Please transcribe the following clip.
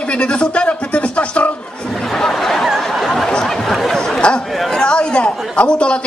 Vinni di sutterra pi diri sta stronza. Eh? Tiroide. Ha avuto la